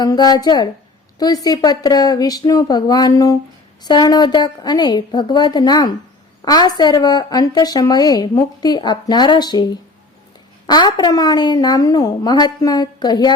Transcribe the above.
ગંગાજળ, તુલસીપત્ર, વિષ્ણુ ભગવાનનું શરણોદક અને ભગવદ નામ, આ સર્વ અંત સમયે મુક્તિ આપનારા છે. આ પ્રમાણે નામનું મહાત્મ્ય કહ્યા.